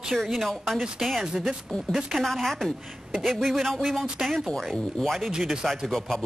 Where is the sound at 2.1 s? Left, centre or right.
Centre.